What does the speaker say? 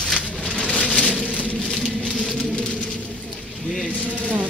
Так,